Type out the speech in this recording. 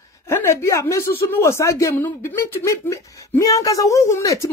Ɛna bi a me soso me wɔ saa game no, me ankasa honhom na ɛti.